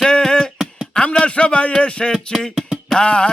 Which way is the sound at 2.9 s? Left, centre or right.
Left.